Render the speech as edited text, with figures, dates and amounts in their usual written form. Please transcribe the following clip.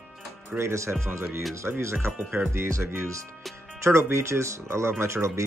Greatest headphones I've used. I've used a couple pair of these. I've used Turtle Beaches. I love my Turtle